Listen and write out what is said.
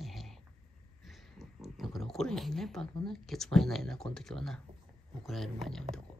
はいはい。これ怒るんやね、パークね。ケツもえないな、この時はな。怒られる前にやめとこう。